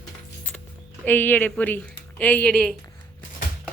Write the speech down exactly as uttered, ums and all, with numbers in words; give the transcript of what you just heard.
ए येडे पुरी, ए येडे.